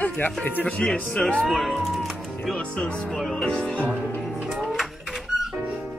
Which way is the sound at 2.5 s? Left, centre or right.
Centre.